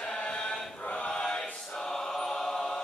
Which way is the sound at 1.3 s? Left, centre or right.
Left.